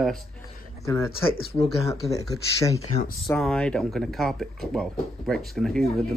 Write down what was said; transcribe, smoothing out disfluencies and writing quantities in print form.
First, I'm gonna take this rug out, give it a good shake outside. I'm gonna carpet, well, Rachel's gonna hoover the